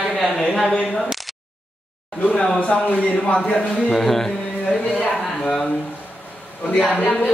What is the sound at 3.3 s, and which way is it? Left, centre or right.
Speech, left.